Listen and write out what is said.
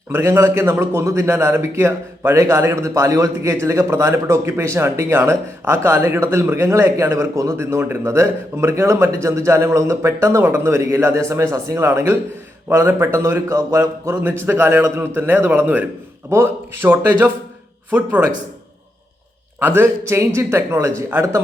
മൃഗങ്ങളൊക്കെ നമ്മൾ കൊന്നു തിന്നാൻ ആരംഭിക്കുക. പഴയ കാലഘട്ടത്തിൽ പാലിയോലിത്തിക് ഏജിലൊക്കെ പ്രധാനപ്പെട്ട ഒക്യുപ്പേഷൻ ഹണ്ടിങ് ആണ്. ആ കാലഘട്ടത്തിൽ മൃഗങ്ങളെയൊക്കെയാണ് ഇവർ കൊന്നു തിന്നുകൊണ്ടിരുന്നത്. മൃഗങ്ങളും മറ്റ് ജന്തുജാലങ്ങളൊന്നും പെട്ടെന്ന് വളർന്നു വരികയില്ല. അതേസമയം സസ്യങ്ങളാണെങ്കിൽ വളരെ പെട്ടെന്ന് ഒരു നിശ്ചിത കാലയളവിൽ തന്നെ അത് വളർന്നു വരും. അപ്പോൾ shortage of food products, അത് change in technology. അടുത്ത.